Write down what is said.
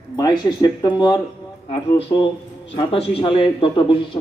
22শে September 1887 সালে doctor Vashishtha.